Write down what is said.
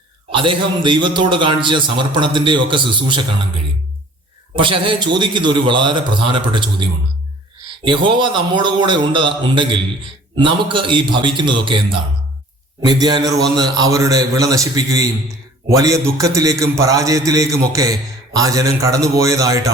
അദ്ദേഹം ദൈവത്തോട് കാണിച്ച സമർപ്പണത്തിന്റെയും ഒക്കെ ശുശ്രൂഷ കാണാൻ കഴിയും. പക്ഷെ അദ്ദേഹം ചോദിക്കുന്ന ഒരു വളരെ പ്രധാനപ്പെട്ട ചോദ്യമാണ്, യഹോവ നമ്മോടുകൂടെ ഉണ്ടെങ്കിൽ നമുക്ക് ഈ ഭവിക്കുന്നതൊക്കെ എന്താണ്? മിദ്യാന്യർ വന്ന് അവരുടെ വിള നശിപ്പിക്കുകയും വലിയ ദുഃഖത്തിലേക്കും പരാജയത്തിലേക്കുമൊക്കെ ആ ജനം കടന്നുപോയതായിട്ടാണ്.